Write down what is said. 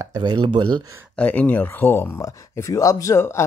available in your home. If you observe,